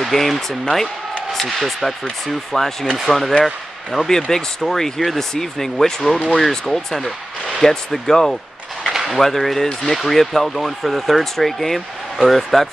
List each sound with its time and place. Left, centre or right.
0.0 s speech: centre
4.6 s speech: centre
7.6 s speech: centre